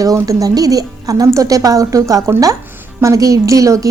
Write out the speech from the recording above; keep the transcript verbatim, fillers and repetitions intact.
ఉంటుందండి. ఇది అన్నంతో పాటు కాకుండా మనకి ఇడ్లీలోకి.